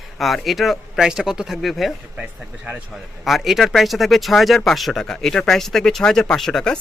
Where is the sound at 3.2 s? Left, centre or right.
Centre.